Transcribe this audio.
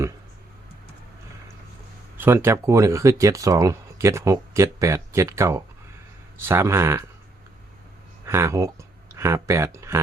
ส่วนจับคู่นี่ก็คือ72 76 78 79 35 56 58